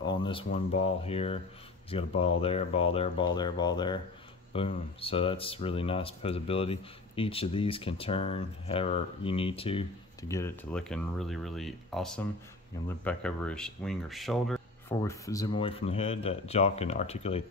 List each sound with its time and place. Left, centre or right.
0.1 s speech: centre
15.0 s speech: centre